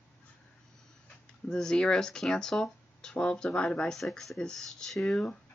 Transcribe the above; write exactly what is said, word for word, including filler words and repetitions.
The zeros cancel. twelve divided by six is two.